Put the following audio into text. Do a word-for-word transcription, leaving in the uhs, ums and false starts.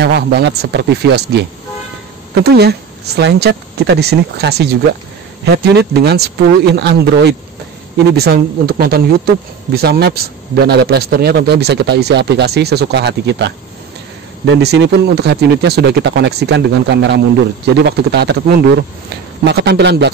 Mewah banget seperti Vios G. Tentunya selain cat, kita di sini kasih juga head unit dengan sepuluh in Android. Ini bisa untuk nonton YouTube, bisa Maps, dan ada Play Store-nya, tentunya bisa kita isi aplikasi sesuka hati kita. Dan di sini pun untuk head unitnya sudah kita koneksikan dengan kamera mundur. Jadi waktu kita atret mundur, maka tampilan belakang